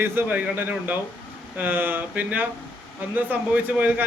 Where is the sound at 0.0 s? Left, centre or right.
Right.